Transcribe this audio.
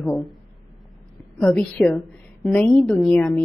हो। भविष्य नई दुनिया में।